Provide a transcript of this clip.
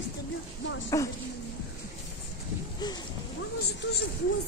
Маша, вернее. Мама же тоже.